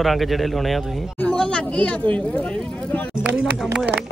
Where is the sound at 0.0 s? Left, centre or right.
Centre.